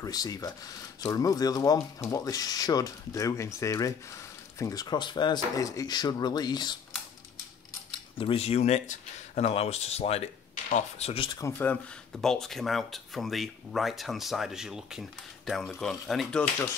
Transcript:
Receiver. So remove the other one, and what this should do, in theory, fingers crossed fairs, is it should release the RIS unit and allow us to slide it off. So just to confirm, the bolts came out from the right hand side as you're looking down the gun, and it does just